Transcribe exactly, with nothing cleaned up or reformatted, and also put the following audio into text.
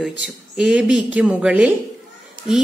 ഉപയോഗിച്ചു. എ ബിക്ക് മുകളിൽ.